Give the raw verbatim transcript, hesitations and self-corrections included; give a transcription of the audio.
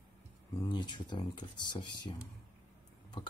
Мне что-то они как-то совсем. Пока.